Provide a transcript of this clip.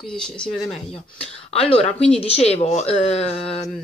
Qui si vede meglio. Allora, quindi dicevo,